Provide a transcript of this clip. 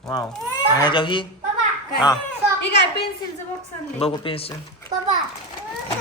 Wow, आणि ह्याच्यावर ही हा. हे काय पेन्सिलचं बॉक्स आणले. बघू पेन्सिल.